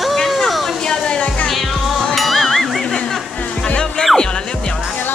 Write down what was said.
งั้นทำคนเดียวเลยละกัน อ่ะเริ่มเหนียวแล้วเริ่มเหนียวแล้ว